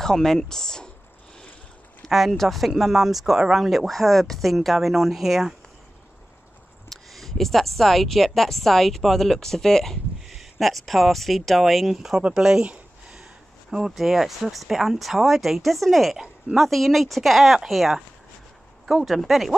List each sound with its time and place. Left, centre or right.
0.0 s speech: centre
2.0 s speech: centre
6.9 s speech: centre
10.2 s speech: centre
12.2 s speech: centre